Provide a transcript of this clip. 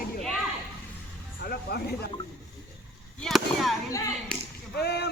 હાલો.